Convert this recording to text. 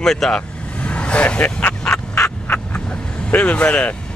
Mitään. Hyvin menee.